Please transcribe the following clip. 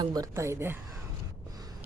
ಬರ್ತಾ ಇದೆ.